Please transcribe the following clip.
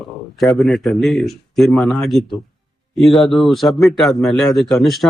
Cabinet ಅಲ್ಲಿ ತೀರ್ಮಾನ ಆಗಿತ್ತು. ಈಗ ಅದು ಸಬ್ಮಿಟ್ ಆದ್ಮೇಲೆ ಅದಕ್ಕೆ ಅನುಷ್ಠಾನ.